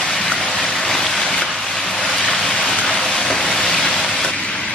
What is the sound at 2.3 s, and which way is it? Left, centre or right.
Rain, centre.